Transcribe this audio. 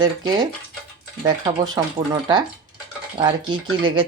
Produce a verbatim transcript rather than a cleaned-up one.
দেখাবো সম্পূর্ণটা আর কি কি লেগেছে।